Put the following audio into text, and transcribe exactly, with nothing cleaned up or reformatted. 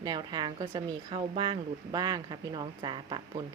แนวทางก็จะมีเข้าบ้างหลุดบ้างค่ะพี่น้องจ๋าปะปน